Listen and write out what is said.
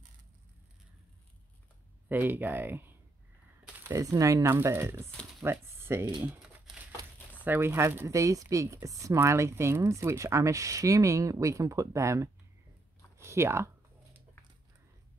There you go. There's no numbers. Let's see. So we have these big smiley things, which I'm assuming we can put them here.